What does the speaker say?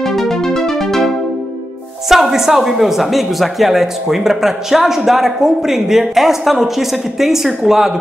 Salve, salve meus amigos, aqui é Alex Coimbra para te ajudar a compreender esta notícia que tem circulado.